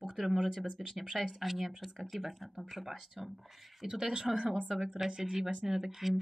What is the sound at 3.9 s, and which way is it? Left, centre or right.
Speech, right.